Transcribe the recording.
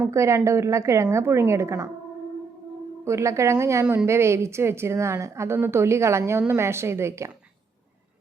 നമുക്ക് 2 ഉരുളക്കിഴങ്ങ് പുഴുങ്ങിയെടുക്കണം. ഉരുളക്കിഴങ്ങ് ഞാൻ മുൻപേ വേവിച്ച് വെച്ചിരുന്നതാണ്. അതൊന്ന് തൊലി കളഞ്ഞ് ഒന്ന് മാഷ് ചെയ്ത് വെക്കാം.